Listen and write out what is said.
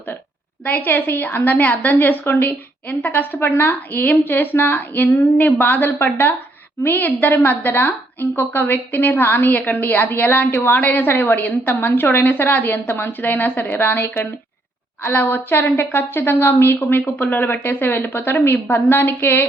దయచేసి అందరినీ అర్థం చేసుకోండి. ఎంత కష్టపడినా, ఏం చేసినా, ఎన్ని బాధలు పడ్డా మీ ఇద్దరి మధ్యన ఇంకొక వ్యక్తిని రానియకండి. అది ఎలాంటి వాడైనా సరే, వాడు ఎంత మంచోడైనా సరే, అది ఎంత మంచిదైనా సరే రానియకండి. అలా వచ్చారంటే ఖచ్చితంగా మీకు మీకు పుల్లలు పెట్టేసి వెళ్ళిపోతారు. మీ బంధానికే.